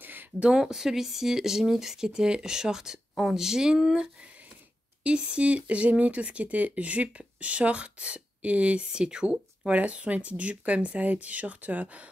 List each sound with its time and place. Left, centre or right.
0.0 s a sound: right
0.4 s speech: centre
5.0 s speech: right